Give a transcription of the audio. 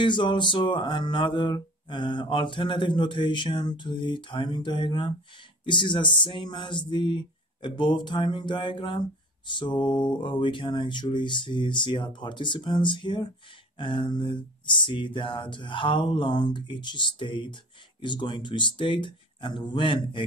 Is also another alternative notation to the timing diagram. This is the same as the above timing diagram. So we can actually see our participants here and see that how long each state is going to state and when.